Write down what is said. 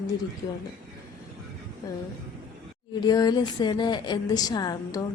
ഇരിക്കുവാണ്. വീഡിയോയിൽ സേന എന്ത് ശാന്തവും.